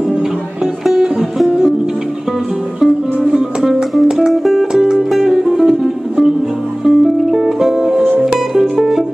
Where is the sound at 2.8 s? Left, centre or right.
Centre.